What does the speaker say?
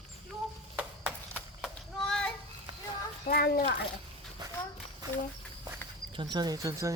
Lan gọi này. 천천히 천천히.